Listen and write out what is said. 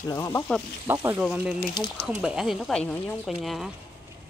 Lỡ mà bóc ra rồi mà mình không bẻ thì nó có ảnh hưởng gì không cả nhà?